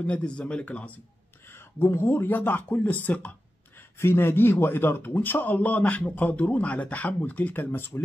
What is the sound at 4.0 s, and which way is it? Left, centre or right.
A man's voice, left.